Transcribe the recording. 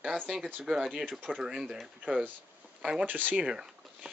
I think it's a good idea to put her in there because I want to see her.